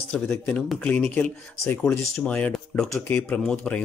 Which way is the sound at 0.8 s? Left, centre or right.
Centre.